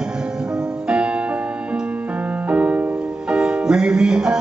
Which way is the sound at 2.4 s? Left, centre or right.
Centre.